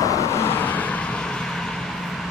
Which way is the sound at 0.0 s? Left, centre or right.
Left.